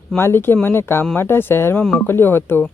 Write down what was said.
માલિકે મને કામ માટે શહેરમાં મોકલ્યો હતો.